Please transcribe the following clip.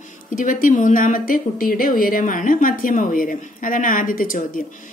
23-ാമത്തെ കുട്ടിയുടെ ഉയരമാണ് മധ്യമ ഉയരം. അതാണ് ആദ്യത്തെ ചോദ്യം.